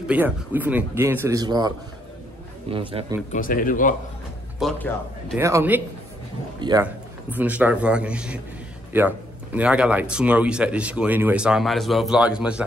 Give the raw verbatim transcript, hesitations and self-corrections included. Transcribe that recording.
But yeah, we finna get into this vlog. You know what I'm saying? I'm gonna say this vlog. Fuck y'all. Damn, Nick. Yeah, we finna start vlogging. Yeah. And then I got like two more weeks at this school anyway, so I might as well vlog as much as I